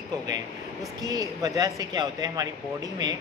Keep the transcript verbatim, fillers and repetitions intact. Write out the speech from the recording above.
हो गए हैं। उसकी वजह से क्या होता है, हमारी बॉडी में।